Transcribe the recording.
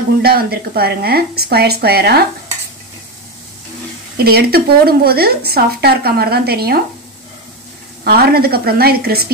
குண்டா வந்திருக்கு பாருங்க, ஸ்கொயர் ஸ்கொயரா. இதை எடுத்து போடும்போது சாஃப்டா இருக்க மாதிரி தான் தெரியும். ஆறுனதுக்கு அப்புறம் தான் இது கிறிஸ்பி.